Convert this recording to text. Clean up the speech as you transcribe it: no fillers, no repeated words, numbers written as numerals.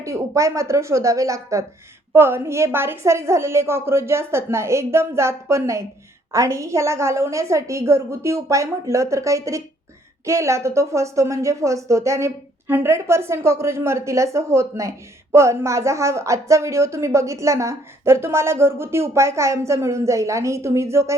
उपाय मात्र शोधावे लागतात. पण हे बारीक सारीक झालेले कॉक्रोच जे असतात ना, एकदम जात पण नाहीत. आणि ह्याला घालवण्यासाठी घरगुती उपाय म्हटलं तर काहीतरी केला तर तो फसतो म्हणजे फसतो. त्याने 100% कॉक्रोच मरतील असं होत नाही. पण माझा हा आजचा व्हिडिओ तुम्ही बघितला ना, तर तुम्हाला घरगुती उपाय कायमचा मिळून जाईल आणि तुम्ही जो काही